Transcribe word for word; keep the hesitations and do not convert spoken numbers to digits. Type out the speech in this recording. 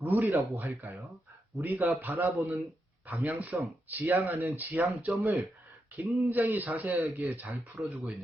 룰이라고 할까요? 우리가 바라보는 방향성, 지향하는 지향점을 굉장히 자세하게 잘 풀어주고 있는.